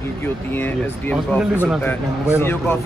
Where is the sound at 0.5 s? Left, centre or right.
Centre.